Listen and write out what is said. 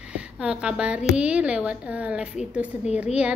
Kabari lewat live itu sendiri ya.